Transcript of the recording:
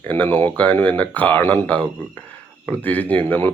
എന്നെ നോക്കാനും എന്നെ കാണണ്ട അവൾക്ക്. അവൾ തിരിഞ്ഞ് നമ്മൾ.